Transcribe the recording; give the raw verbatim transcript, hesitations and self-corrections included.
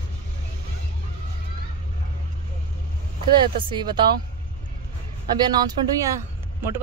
किधर है तस्वीर बताओ? अभी अनाउंसमेंट हुई है। मोटू।